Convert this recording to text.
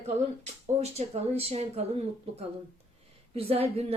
Kalın, hoşça kalın, şen kalın, mutlu kalın. Güzel günler.